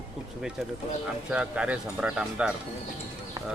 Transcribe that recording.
खूप शुभेच्छा देतो. आमच्या कार्यसम्राट आमदार.